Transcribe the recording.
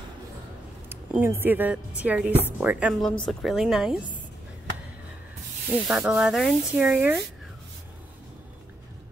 You can see the TRD Sport emblems look really nice. You've got the leather interior.